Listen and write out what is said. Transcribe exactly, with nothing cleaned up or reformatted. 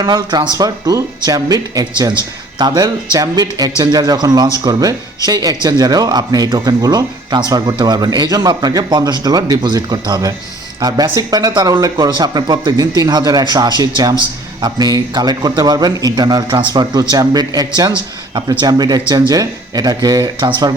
Transfer to Chambit exchange. তাদের চ্যাম্বিট exchanger যখন launch করবে, সেই এক্সচেঞ্জারেও আপনি এই টোকেনগুলো ট্রান্সফার করতে পারবেন। এই জন্য আপনাকে পঞ্চাশ ডলার ডিপোজিট করতে হবে। আর বেসিক প্ল্যানে তারা উল্লেখ করেছে, আপনি প্রত্যেকদিন তিন হাজার একশো আশি চ্যাম্পস আপনি কালেক্ট করতে পারবেন। Internal transfer to Chambit exchange, আপনি চ্যাম্বিট এক্সচেঞ্জে এটাকে ট্রান্সফার।